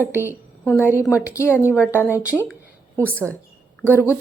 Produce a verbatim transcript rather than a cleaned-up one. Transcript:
होणारी मटकी आणि वाटाण्याची उसळ घरगुती.